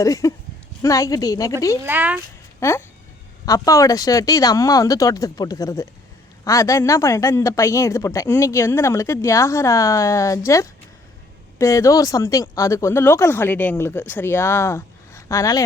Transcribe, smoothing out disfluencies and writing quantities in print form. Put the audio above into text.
நாய்க்குட்டி நாய்க்குட்டி. ஆ? அப்பாவோட ஷர்ட்டு இது, அம்மா வந்து தோட்டத்துக்கு போட்டுக்கிறது. அதான் என்ன பண்ணிட்டேன், இந்த பையன் எடுத்து போட்டேன். இன்றைக்கி வந்து நம்மளுக்கு தியாகராஜர் ஏதோ ஒரு சம்திங், அதுக்கு வந்து லோக்கல் ஹாலிடே எங்களுக்கு, சரியா? அதனால்.